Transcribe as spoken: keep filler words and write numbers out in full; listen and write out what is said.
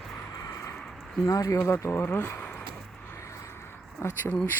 Bunlar yola doğru açılmış.